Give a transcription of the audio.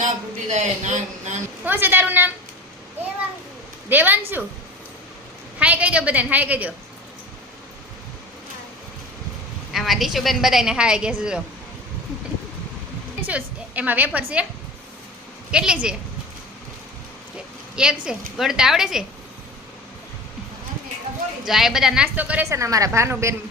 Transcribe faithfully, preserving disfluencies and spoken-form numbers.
ફૂટી જાય ના ના. શું છે તારું નામ? દેવાંશુ. હાય કહી દો બધાને, હાય કહી દો. આમાં દીશુબેન બધાને હાય કહે છે. જો. શું છે? એમાં વેફર છે? કેટલી છે? એક છે. ગણતા આવડે છે? જો આ બધા નાસ્તો કરે છે ને અમારા ભાનુબેન.